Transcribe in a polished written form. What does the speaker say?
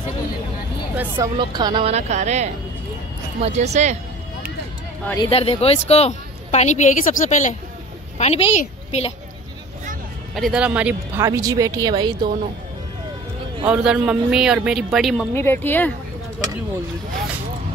बस सब लोग खाना वाना खा रहे हैं मजे से। और इधर देखो इसको, पानी पिएगी सबसे पहले, पानी पिएगी, पी ले। और इधर हमारी भाभी जी बैठी है भाई दोनों, और उधर मम्मी और मेरी बड़ी मम्मी बैठी है।